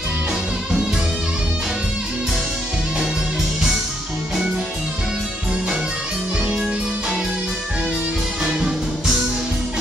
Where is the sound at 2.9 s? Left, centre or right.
Centre.